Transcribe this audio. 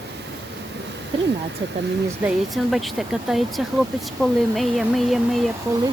13-та, мені здається. Ну, бачите, катається хлопець поли, миє, миє, миє поли.